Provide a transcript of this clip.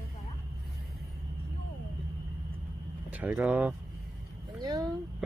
잘 가. 안녕.